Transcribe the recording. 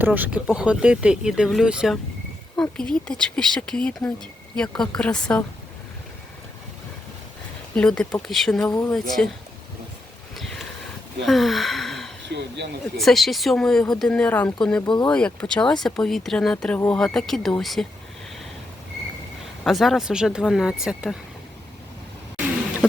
Трошки походити і дивлюся. О, квіточки ще квітнуть, яка краса. Люди поки що на вулиці. Це ще 7-ї години ранку не було, як почалася повітряна тривога, так і досі. А зараз уже 12.